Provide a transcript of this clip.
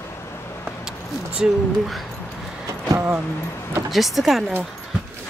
Do just to kind of